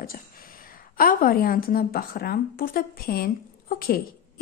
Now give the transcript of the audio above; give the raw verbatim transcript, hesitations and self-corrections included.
A variantına baxıram. Burada pen, okey.